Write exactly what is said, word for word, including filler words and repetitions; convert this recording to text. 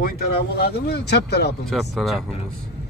O'ng taraf bo'ladimi, chap tarafimiz? Chap tarafimiz.